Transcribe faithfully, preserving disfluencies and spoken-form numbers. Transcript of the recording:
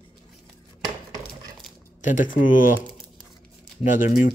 Tentacruel, another Mewtwo.